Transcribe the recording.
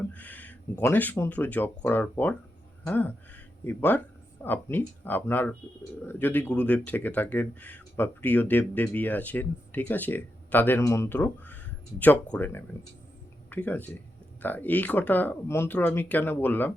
গণেশ মন্ত্র জপ করার পর, হ্যাঁ, এবার আপনি আপনার যদি গুরুদেব থেকে থাকেন বা প্রিয় দেবদেবী আছেন, ঠিক আছে, তাদের মন্ত্র জপ করে নেবেন, ঠিক আছে। তা এই কটা মন্ত্র আমি কেন বললাম?